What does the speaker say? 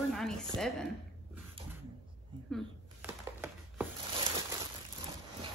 $4.97.